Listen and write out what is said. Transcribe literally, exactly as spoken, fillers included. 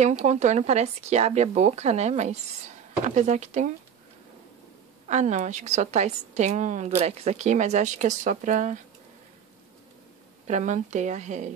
Tem um contorno, parece que abre a boca, né? Mas apesar que tem... Ah, não, acho que só tá... Tem um durex aqui, mas acho que é só pra... Pra manter a ré.